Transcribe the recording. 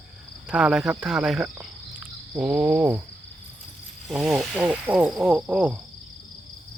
ท่าอะไรครับท่าอะไรฮะ โอ้ โอ้โอ้โอ้โอ้โอ้